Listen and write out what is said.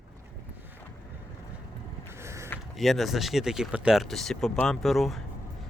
Є незначні такі потертості по бамперу.